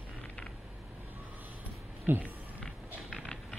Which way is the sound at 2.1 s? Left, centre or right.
Right.